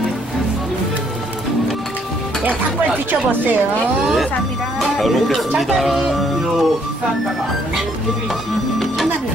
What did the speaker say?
예, 닭발 드셔보세요. 네. 감사합니다. 잘 먹겠습니다. 장갑이.